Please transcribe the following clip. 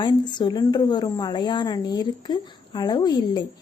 சுழன்று வரும் அலையான நீருக்கு அளவு இல்லை.